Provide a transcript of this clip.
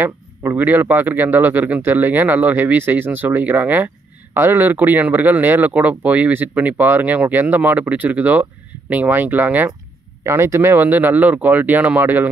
உங்களுக்கு வீடியோவில் பார்க்குறதுக்கு எந்த அளவுக்கு இருக்குன்னு தெரியலைங்க. நல்ல ஒரு ஹெவி சைஸ்ன்னு சொல்லிக்கிறாங்க. அருகில் இருக்கக்கூடிய நண்பர்கள் நேரில் கூட போய் விசிட் பண்ணி பாருங்கள். உங்களுக்கு எந்த மாடு பிடிச்சிருக்குதோ நீங்கள் வாங்கிக்கலாங்க. அனைத்துமே வந்து நல்ல ஒரு குவாலிட்டியான மாடுகள்.